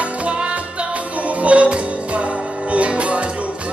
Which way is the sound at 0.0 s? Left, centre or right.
Right.